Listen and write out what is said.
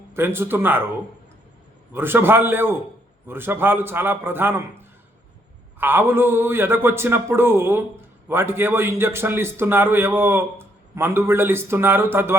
పెంచుతున్నారు, వృషభాలు లేవు. వృషభాలు చాలా ప్రధానం. ఆవులు ఎదకొచ్చినప్పుడు వాటికి ఏవో ఇంజక్షన్లు ఇస్తున్నారు, ఏవో మందు బిళ్ళలు ఇస్తున్నారు. తద్వారా.